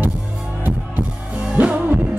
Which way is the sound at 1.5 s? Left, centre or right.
Right.